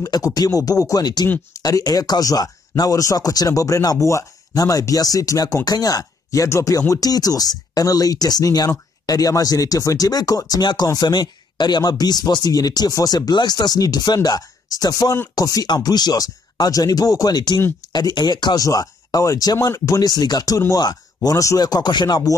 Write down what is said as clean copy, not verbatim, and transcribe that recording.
Ɛkɔpie mu boboko a ne tin ɛde ɛyɛ casual na wɔde so akɔkyerɛ mbɔbrɛ no aboa na ma ebiase tumi akɔnkan a yɛdrop yɛn ho details ɛne latest ne nua no ɛde ama yɛn tiefoɔ. Nti ebɛkɔ tumi aconfirm ɛde ama B Sports TV yɛn tiefoɔ sɛ Black Stars ne defender Stefan Kofi Ambrosius adwa ne boboko a ne tin ɛde ɛyɛ casual ɛwɔ German Bundesliga 2 no mu a wɔn nso ɛkɔ akɔhwɛ no aboa.